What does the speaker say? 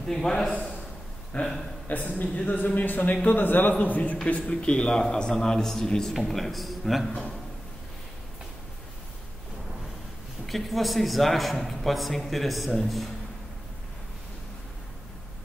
Tem várias, né? Essas medidas eu mencionei todas elas no vídeo que eu expliquei lá as análises de redes complexas, né? O que que vocês acham que pode ser interessante?